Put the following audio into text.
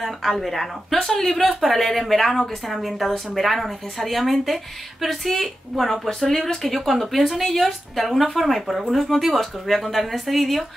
Al verano. No son libros para leer en verano, que estén ambientados en verano necesariamente, pero sí, bueno, pues son libros que yo cuando pienso en ellos, de alguna forma y por algunos motivos que os voy a contar en este vídeo,